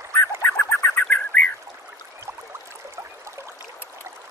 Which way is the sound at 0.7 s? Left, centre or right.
Left.